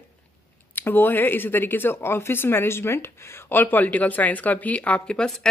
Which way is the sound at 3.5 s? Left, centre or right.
Left.